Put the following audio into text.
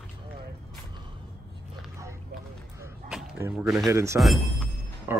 And we're going to head inside. All